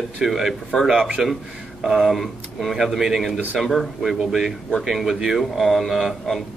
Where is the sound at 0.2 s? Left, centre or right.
Centre.